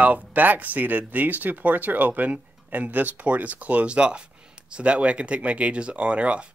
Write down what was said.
Valve backseated, these two ports are open and this port is closed off. So that way I can take my gauges on or off.